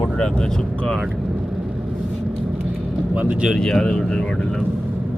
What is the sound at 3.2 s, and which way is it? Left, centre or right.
Speech, centre.